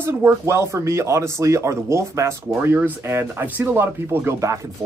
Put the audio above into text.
Doesn't work well for me, honestly, are the Wolf Mask Warriors, and I've seen a lot of people go back and forth.